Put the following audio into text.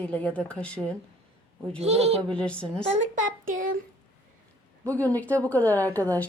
Ya da kaşığın ucuyla yapabilirsiniz. Balık yaptım. Bugünlük de bu kadar arkadaşlar.